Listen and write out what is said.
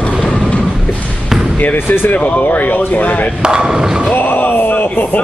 Yeah, this isn't a memorial tournament. Oh!